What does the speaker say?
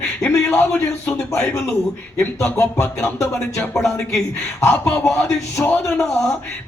ఈమె ఇలాగ చేస్తుంది. బైబిల్ ఇంత గొప్ప గ్రంథం అని చెప్పడానికి అపవాది శోధన.